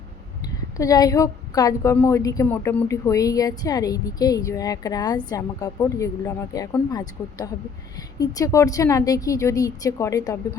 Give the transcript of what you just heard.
তো যাই হোক, কাজকর্ম ওইদিকে মোটামুটি হয়েই গেছে। আর এইদিকে এই যে এক রাশ জামা কাপড়, যেগুলো আমাকে এখন ভাঁজ করতে হবে। ইচ্ছে করছে না, দেখি যদি ইচ্ছে করে তবে।